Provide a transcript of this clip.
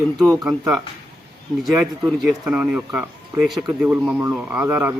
ఎంతో కొంత నిజాయితీతో చేస్తున్నామని యొక్క ప్రేక్షక దేవులు మమ్మల్ని ఆధార.